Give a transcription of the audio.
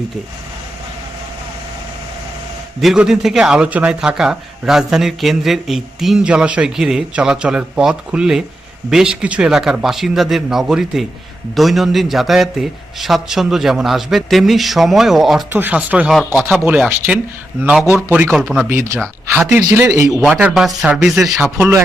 দীর্ঘদিন থেকে আলোচনায় থাকা রাজধানীর কেন্দ্রের এই তিন জলাশয় ঘিরে চলাচলের পথ খুললে বেশ কিছু এলাকার বাসিন্দাদের নগরীতে দৈনন্দিন যাতায়াতে স্বাচ্ছন্দ্য যেমন আসবে, তেমনি সময় ও অর্থ সাশ্রয় হওয়ার কথা বলে আসছেন নগর পরিকল্পনাবিদরা। হাতিরঝিলের এই ওয়াটার বাস সার্ভিসের সাফল্য।